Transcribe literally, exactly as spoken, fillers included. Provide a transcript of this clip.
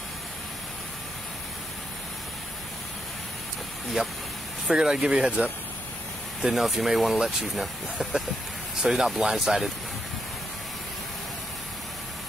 Yep. Figured I'd give you a heads up. Didn't know if you may want to let Chief know. So he's not blindsided.